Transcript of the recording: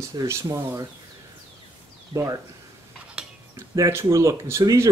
They're smaller, but that's where we're looking. So these are